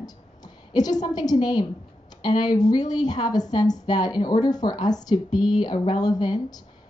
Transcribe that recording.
It's just something to name. And I really have a sense that in order for us to be a relevant